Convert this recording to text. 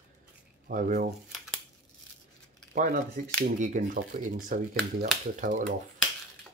I will buy another 16 gig and drop it in so we can be up to a total of